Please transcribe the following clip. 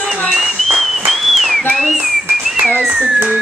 So much. That was for Drew.